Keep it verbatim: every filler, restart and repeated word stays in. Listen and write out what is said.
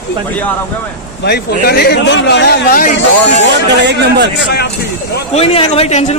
बढ़िया आ रहा हूँ मैं भाई, फोटो एकदम रहा भाई, बहुत बड़ा एक नंबर। कोई नहीं आएगा भाई, टेंशन।